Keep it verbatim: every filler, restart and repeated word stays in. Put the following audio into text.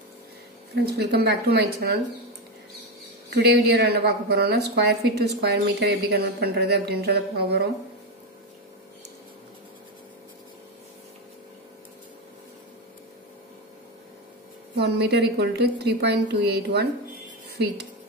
Friends, welcome back to my channel. Today வீடியோவில் என்ன பார்க்க போகிறோம்னா square feet to square metre எப்படி கன்வெர்ட் பண்ணுறது அப்படின்றத பார்க்க போகிறோம். One metre equal to three point two eight one feet.